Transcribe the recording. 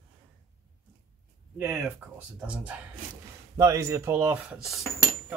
Yeah, of course it doesn't. Not easy to pull off. It's got